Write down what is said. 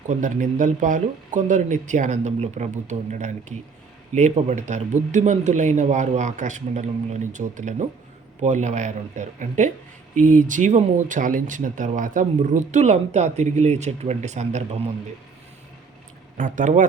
కొందరు నిందల పాలు, కొందరు నిత్యానందంలో ప్రభుతో ఉండడానికి లేపబడతారు. బుద్ధిమంతులైన వారు ఆకాశమండలంలోని జ్యోతులను పోలినవారు ఉంటారు. అంటే ఈ జీవము చాలించిన తర్వాత మృతులంతా తిరిగి లేచేటువంటి సందర్భం ఉంది. ఆ తర్వాత.